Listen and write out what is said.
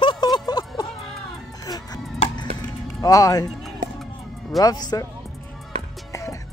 Oh, rough, sir.